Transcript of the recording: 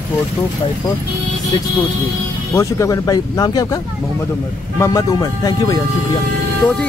4254623। बहुत शुक्रिया भाई। नाम क्या है आपका? मोहम्मद उमर। मोहम्मद उमर, thank you भैया, शुक्रिया। तो जी।